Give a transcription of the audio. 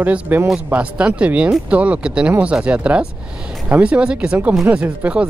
Vemos bastante bien todo lo que tenemos hacia atrás. A mí se me hace que son como unos espejos.